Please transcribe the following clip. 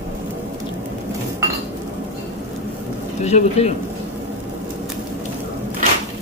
드셔보세요.